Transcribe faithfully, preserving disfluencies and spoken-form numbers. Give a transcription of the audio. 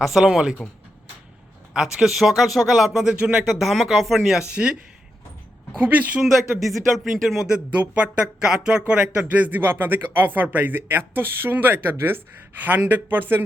আসসালামু আলাইকুম। আজকে সকাল সকাল আপনাদের জন্য একটা ধামাকা অফার নিয়ে আসছি। খুবই সুন্দর একটা ডিজিটাল প্রিন্টের মধ্যে দোপাট্টা কাটওয়ার্ক করা একটা ড্রেস দিব আপনাদেরকে অফার প্রাইসে। এত সুন্দর একটা dress, hundred percent.